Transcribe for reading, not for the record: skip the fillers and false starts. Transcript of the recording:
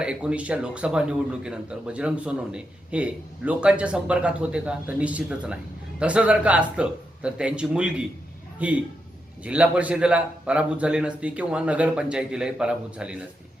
2019च्या लोकसभा निवडणुकीनंतर बजरंग सोनवणे हे लोकांच्या संपर्कात होते का? तर निश्चितच नाही. तसं जर का असतं तर त्यांची मुलगी ही जिल्हा परिषदेला पराभूत झाली नसती किंवा नगरपंचायतीलाही पराभूत झाली नसती.